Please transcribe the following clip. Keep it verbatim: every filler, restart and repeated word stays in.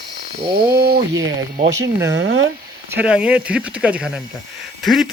오, 예, 멋있는 차량의 드리프트까지 가능합니다. 드리프트.